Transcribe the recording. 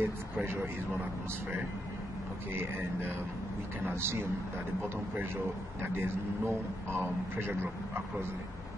Pressure is 1 atmosphere. Okay, and we can assume that the bottom pressure, that there's no pressure drop across the